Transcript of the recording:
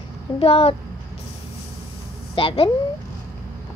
About 7?